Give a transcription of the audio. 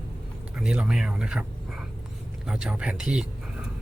อันนี้เราไม่เอานะครับ เราจะเอาแผนที่